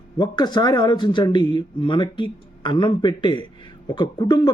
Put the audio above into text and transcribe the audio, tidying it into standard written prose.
ఒక్కసారి ఆలోచించండి, మనకి అన్నం పెట్టే ఒక కుటుంబ.